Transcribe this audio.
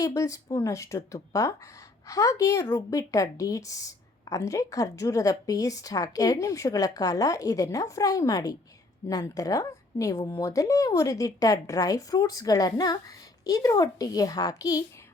Table ಸ್ಪೂನಷ್ಟು ತುಪ್ಪ, ಹಾಗೆ ರುಬ್ಬಿಟ್ಟ ಡೇಟ್ಸ್ ಅಂದರೆ ಖರ್ಜೂರದ ಪೇಸ್ಟ್ ಹಾಕಿ 2 ನಿಮಿಷಗಳ ಕಾಲ ಇದನ್ನು ಫ್ರೈ ಮಾಡಿ. ನಂತರ ನೀವು ಮೊದಲೇ ಹುರಿದಿಟ್ಟ ಡ್ರೈ ಫ್ರೂಟ್ಸ್ಗಳನ್ನು ಇದರೊಟ್ಟಿಗೆ ಹಾಕಿ.